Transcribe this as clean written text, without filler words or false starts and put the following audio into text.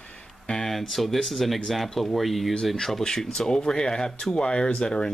And so this is an example of where you use it in troubleshooting. So over here I have two wires that are in